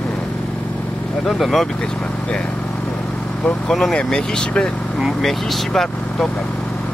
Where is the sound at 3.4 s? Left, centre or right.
Centre.